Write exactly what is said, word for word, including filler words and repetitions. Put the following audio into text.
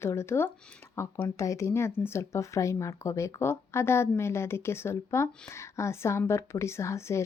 ತೊಳೆದು ಹಾಕ್ಕೊಳ್ತಾ ಇದ್ದೀನಿ. ಅದನ್ನು ಸ್ವಲ್ಪ ಫ್ರೈ ಮಾಡ್ಕೋಬೇಕು. ಅದಾದಮೇಲೆ ಅದಕ್ಕೆ ಸ್ವಲ್ಪ ಸಾಂಬಾರು ಪುಡಿ ಸಹ ಸೇರಿಸಿ.